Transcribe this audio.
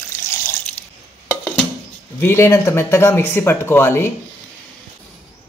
వీలైనంత మెత్తగా మిక్సీ పట్టుకోవాలి.